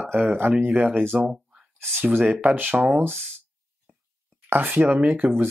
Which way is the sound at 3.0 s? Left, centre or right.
Right.